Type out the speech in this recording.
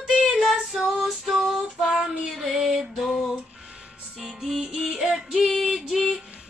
Ti, la, so, so, fa, mi, re, do. C, D, E, F, G, G.